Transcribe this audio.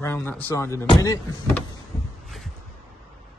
Round that side in a minute.